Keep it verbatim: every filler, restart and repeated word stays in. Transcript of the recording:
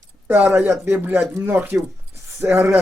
Зараз я тобі, блядь, ногтів сигарет.